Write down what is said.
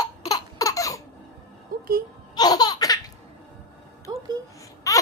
Okay. Okay.